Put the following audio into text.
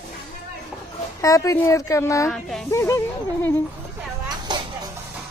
Happy new year కన్నా.